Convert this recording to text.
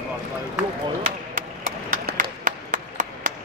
Var jo to brødre.